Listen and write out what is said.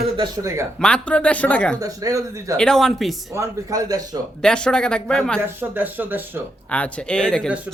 150 টাকা। মাত্র 150 টাকা। মাত্র 150 টাকা। এটা digital. এটা one piece. One piece খালি 150। 150 টাকা থাকবে। 150, 150, 150। আচ্ছা, এই দেখেন।